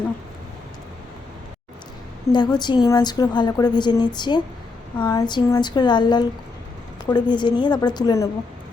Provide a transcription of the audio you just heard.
দেখো চিংড়ি মাছগুলো ভালো করে ভেজে নিচ্ছি, আর চিংড়ি মাছগুলো লাল লাল করে ভেজে নিয়ে তারপরে তুলে নেব।